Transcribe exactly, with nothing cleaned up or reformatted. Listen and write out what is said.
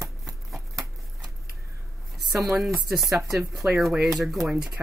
Someone's deceptive player ways are going to catch.